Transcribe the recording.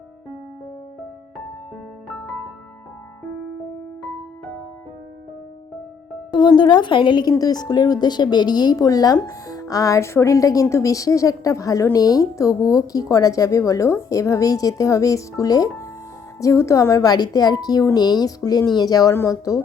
তো বন্ধুরা, ফাইনালি কিন্তু স্কুলের উদ্দেশ্যে বেরিয়েই পড়লাম। আর শরীরটা কিন্তু বিশেষ একটা ভালো নেই, তবুও কি করা যাবে বলো, এভাবেই যেতে হবে স্কুলে। যেহেতু আমার বাড়িতে আর কেউ নেই স্কুলে নিয়ে যাওয়ার মতো।